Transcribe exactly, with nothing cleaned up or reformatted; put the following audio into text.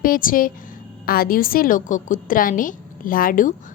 છે. આ દિવસે લોકો કૂતરાને લાડુ.